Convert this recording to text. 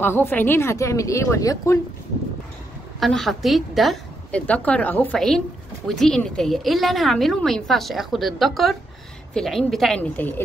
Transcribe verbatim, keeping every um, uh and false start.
اهو في عينين هتعمل إيه؟ وليكن أنا حطيت ده الذكر اهو في عين ودي النتايه. إيه اللي أنا هعمله؟ ما ينفعش اخد الذكر في العين بتاع النتايه.